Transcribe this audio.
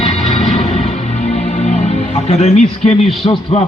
Akademickie Mistrzostwa.